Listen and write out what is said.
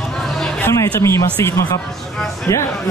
ข้างในจะมีมัสยิดมั้งครับ Yeah.